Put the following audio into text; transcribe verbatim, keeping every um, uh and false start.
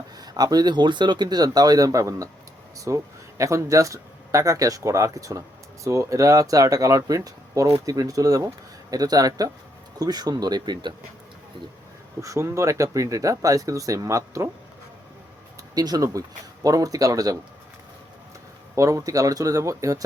আপনি যদি হোলসেলও কিনতে চান তাও এই দাম পাবেন না। সো এখন জাস্ট টাকা ক্যাশ করা, আর কিছু না। সো এটা হচ্ছে আরেকটা কালার প্রিন্ট। পরবর্তী প্রিন্টে চলে যাব। এটা হচ্ছে আরেকটা খুবই সুন্দর এই প্রিন্টটা, খুব সুন্দর একটা প্রিন্ট এটা। প্রাইস কিন্তু সেম, মাত্র তিনশো নব্বই। পরবর্তী কালারে যাব, পরবর্তী কালারে চলে যাব। এ হচ্ছে।